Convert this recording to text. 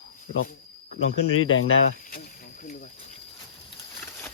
ลองขึ้นดูที่แดงได้ปะ ลองขึ้นดูก่อน